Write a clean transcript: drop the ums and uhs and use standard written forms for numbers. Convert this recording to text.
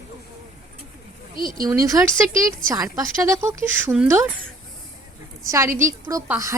এই ইউনিভার্সিটির চারপাশটা দেখো কি সুন্দর, চারিদিক পুরো পাহাড়।